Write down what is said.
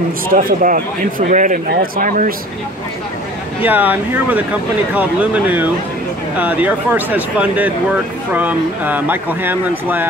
Stuff about infrared and Alzheimer's? Yeah, I'm here with a company called Lumanu. The Air Force has funded work from Michael Hamlin's lab.